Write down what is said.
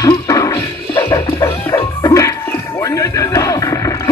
(no speech)